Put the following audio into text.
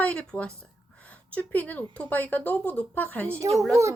보았어요. 쭈피는 오토바이가 너무 높아 간신히 올라타.